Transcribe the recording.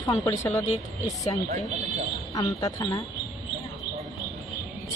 Phone করেছিল দিয়ে এসছি আনতে আমতা থানা।